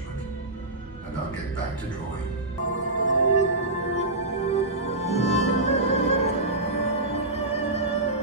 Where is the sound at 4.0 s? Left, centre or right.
Centre.